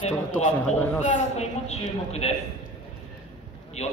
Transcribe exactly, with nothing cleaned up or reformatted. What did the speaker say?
特選始まります。争いも注目です。